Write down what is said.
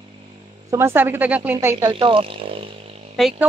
So masasabi ko talagang clean title to. Take note.